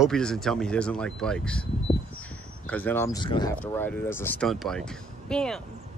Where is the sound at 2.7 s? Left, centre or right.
Centre.